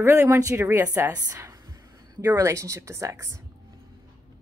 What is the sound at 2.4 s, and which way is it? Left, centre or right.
A woman's voice, right.